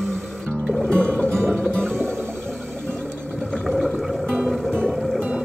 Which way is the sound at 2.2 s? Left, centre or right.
Left.